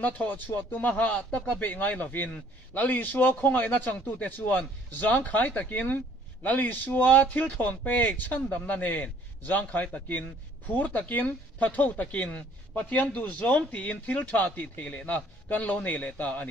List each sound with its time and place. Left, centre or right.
0.0 s speech: left